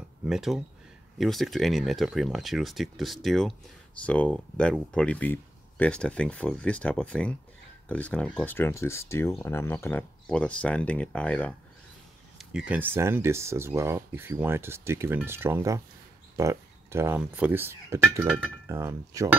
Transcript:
metal. It will stick to any metal pretty much. It will stick to steel, so that will probably be best, I think, for this type of thing, because it's going to go straight onto the steel, and I'm not going to bother sanding it either. You can sand this as well if you want it to stick even stronger, but for this particular job,